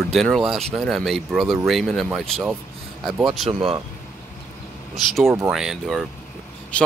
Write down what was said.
For dinner last night, I made Brother Raymond and myself. I bought some store brand or